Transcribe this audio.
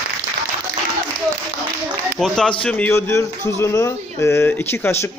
Potasyum iyodür tuzunu 2 kaşık.